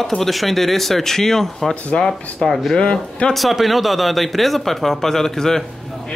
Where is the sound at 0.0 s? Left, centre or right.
Centre.